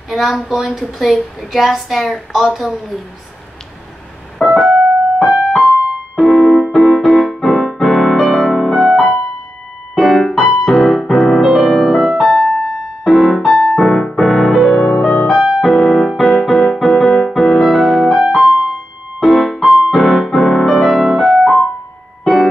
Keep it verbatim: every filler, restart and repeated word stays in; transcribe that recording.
And I'm going to play the jazz standard Autumn Leaves.